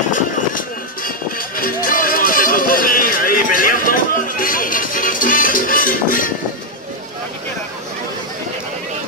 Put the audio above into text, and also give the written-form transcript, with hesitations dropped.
Tenemos a Suzuki ahí peleando.